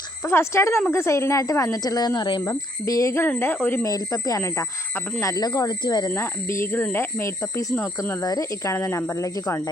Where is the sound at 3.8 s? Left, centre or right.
Left.